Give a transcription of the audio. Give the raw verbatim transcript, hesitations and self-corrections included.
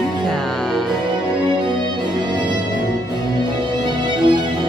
Amiga.